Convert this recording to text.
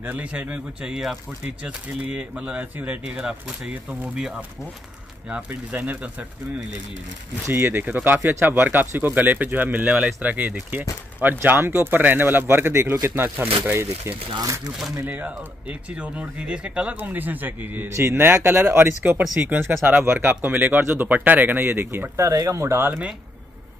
Girly side में कुछ चाहिए आपको टीचर्स के लिए, मतलब ऐसी वैरायटी अगर आपको चाहिए तो वो भी आपको यहाँ पे डिजाइनर कंसेप्ट में मिलेगी। जी ये देखिए, तो काफी अच्छा वर्क आपसी को गले पे जो है मिलने वाला है इस तरह के, ये देखिए। और जाम के ऊपर रहने वाला वर्क देख लो कितना अच्छा मिल रहा है, ये देखिए जाम के ऊपर मिलेगा। और एक चीज और नोट कीजिए, इसके colour combination check कीजिए। जी नया कलर और इसके ऊपर सीक्वेंस का सारा वर्क आपको मिलेगा। और जो दुपट्टा रहेगा ना, ये देखिए दुपट्टा रहेगा मोडाल में।